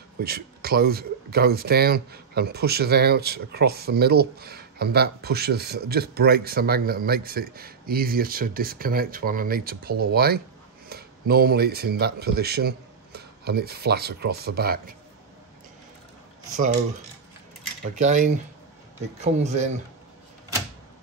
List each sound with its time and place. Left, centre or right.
0.2 s speech: right
17.9 s speech: right
19.4 s speech: centre